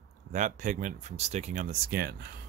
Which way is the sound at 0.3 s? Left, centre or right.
Right.